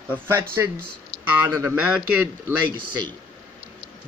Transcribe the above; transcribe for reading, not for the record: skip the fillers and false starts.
Reflections on an American Legacy.